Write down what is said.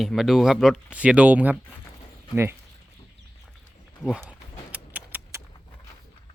มาดูครับรถเสียโดมครับ นี่ โอ้